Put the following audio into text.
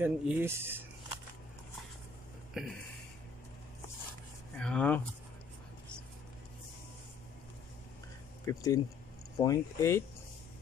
Is 15.8.